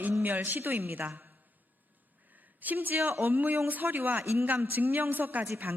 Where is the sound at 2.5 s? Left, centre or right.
Right.